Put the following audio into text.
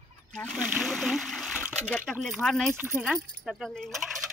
घास थोड़ा धो लेते हैं, जब तक ले घर नहीं सूखेगा तब तक ले।